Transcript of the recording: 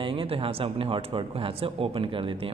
आएंगे तो यहाँ से हम अपने हॉटस्पॉट को यहाँ से ओपन कर देते हैं।